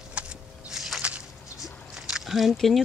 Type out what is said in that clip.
Han, can you